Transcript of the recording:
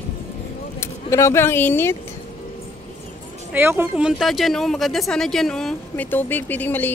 Grabe ang init. Ayokong pumunta dyan, oh. Maganda sana dyan, oh. May tubig, pwedeng maligo.